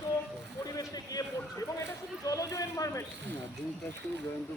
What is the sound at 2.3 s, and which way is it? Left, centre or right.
Speech, left.